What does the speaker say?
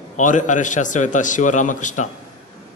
RRS శాస్త్రవేత్త శివరామకృష్ణ.